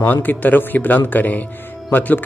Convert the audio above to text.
की तरफ ही बुलंद करें, मतलब।